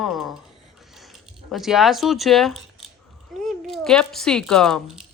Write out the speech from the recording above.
પછી આ શું છે? કેપ્સિકમ.